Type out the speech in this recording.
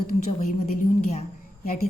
तुमच्या वहीमध्ये लिहून घ्या. या ठिकाणी.